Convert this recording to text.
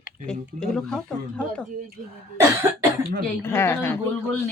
এগুলো খাও তো, খাও তো। এইগুলো গোল গোল।